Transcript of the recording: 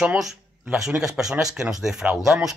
Somos las únicas personas que nos defraudamos.